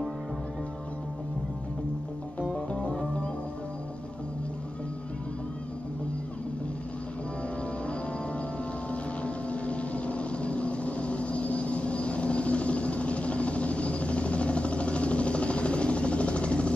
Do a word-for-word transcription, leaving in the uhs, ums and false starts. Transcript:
(no speech)